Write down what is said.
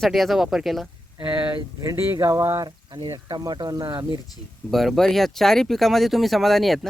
साठी याचा वापर केला? भेंडी, गवार आणि टमाटो आणि मिरची. बरं बरं, ह्या चारही पिकामध्ये तुम्ही समाधानी आहेत ना?